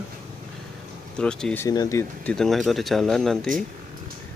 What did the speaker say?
Terus di sini nanti di tengah itu ada jalan nanti.